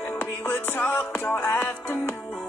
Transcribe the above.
And we would talk all afternoon.